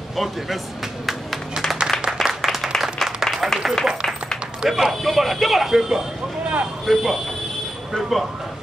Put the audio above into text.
Ok, merci. Allez, Pepa. Pepa, tombola, tombola. Pepa. Pepa. Pepa.